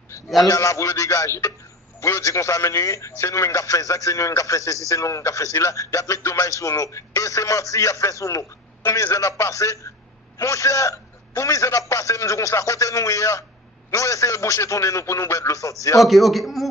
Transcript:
Kounye a la pou yo degaje, pou yo di konsa men nou, se nou menm k ap fè zak, se nou menm k ap fè sesi, se nou menm k ap fè sela, y ap met domaj sou nou. E se manti y ap fè sou nou. Pou mizè n ap pase, monchè, pou mizè n ap pase, m di w konsa, kote nou ye a, nou eseye bouche tou nen nou pou nou bwè dlo santi a. Ok, ok.